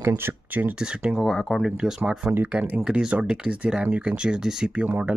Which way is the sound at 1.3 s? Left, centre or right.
Centre.